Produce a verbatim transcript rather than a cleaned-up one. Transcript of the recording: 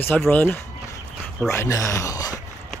I've run right now.